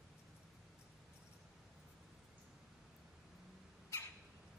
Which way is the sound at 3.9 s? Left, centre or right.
Left.